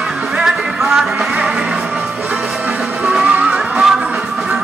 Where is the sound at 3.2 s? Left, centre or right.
Right.